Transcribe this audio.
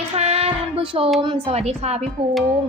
ค่ะท่านผู้ชม สวัสดีค่ะพี่ภูมิ